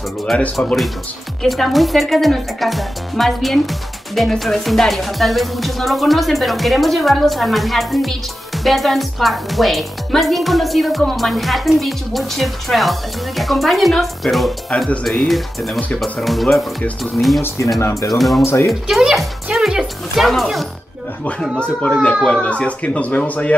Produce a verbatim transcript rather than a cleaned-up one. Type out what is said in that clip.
Lugares favoritos. Que está muy cerca de nuestra casa, más bien de nuestro vecindario. Tal vez muchos no lo conocen, pero queremos llevarlos a Manhattan Beach Veterans Parkway, más bien conocido como Manhattan Beach Wood Chip Trails. Así que acompáñenos. Pero antes de ir, tenemos que pasar a un lugar porque estos niños tienen hambre. ¿Dónde vamos a ir? Bueno, no se ponen de acuerdo, así es que nos vemos allá.